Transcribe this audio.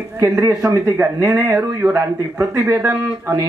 केन्द्रीय समितिका निर्णयहरू, यो राजनीतिक प्रतिवेदन अनि।